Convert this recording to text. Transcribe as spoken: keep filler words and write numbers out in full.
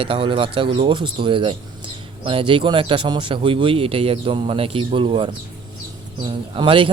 তাহলে বাচ্চাগুলো অসুস্থ হয়ে যায়, মানে যে কোনো একটা সমস্যা হইবই, এটাই একদম মানে কি বলবো আর। আমার এখানে।